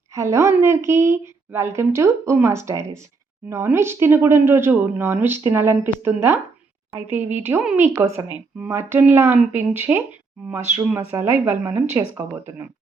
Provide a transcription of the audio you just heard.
Hello అందరికీ, welcome to Uma's Diaries. Non veg తినకూడని రోజు non veg తినాలనిపిస్తుందా? అయితే ఈ వీడియో మీకోసమే. మటన్లా అనిపించే మష్రూమ్ మసాలా ఇవాళ మనం చేసుకోబోతున్నాం.